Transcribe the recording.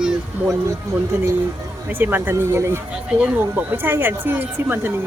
มนทนีไม่ใช่มันธนีอะไรครูก็งงบอกไม่ใช่กันชื่อมนทนี